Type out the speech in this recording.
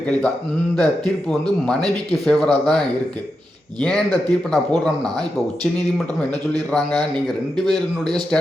கேள்வி தான். இந்த தீர்ப்பு வந்து மனைவிக்கு ஃபேவராக தான் இருக்குது. ஏன் இந்த தீர்ப்பை நான் போடுறோம்னா, இப்போ உச்சநீதிமன்றம் என்ன சொல்லிடுறாங்க, நீங்கள் ரெண்டு பேருனுடைய